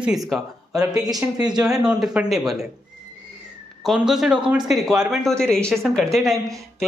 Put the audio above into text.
Fees का, और application fees जो है नॉन रिफंडेबल है। कौन कौन से डॉक्यूमेंट्स की रिक्वायरमेंट होती है रजिस्ट्रेशन करते टाइम?